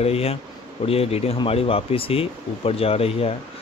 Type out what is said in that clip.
रही है और ये रीडिंग हमारी वापस ही ऊपर जा रही है।